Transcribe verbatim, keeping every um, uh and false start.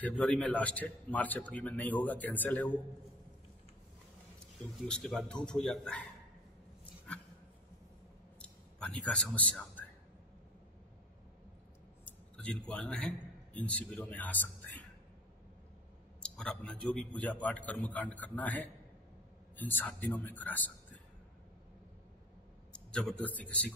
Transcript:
फरवरी में लास्ट है, मार्च अप्रैल में नहीं होगा, कैंसिल है वो, क्योंकि उसके बाद धूप हो जाता है, पानी का समस्या होता है। तो जिनको आना है इन शिविरों में आ सकते हैं और अपना जो भी पूजा पाठ कर्मकांड करना है इन सात दिनों में करा सकते हैं। जबरदस्ती किसी को।